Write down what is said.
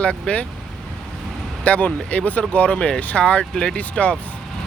লাগবে তেমন এবছর গরমে shirt, ladies tops.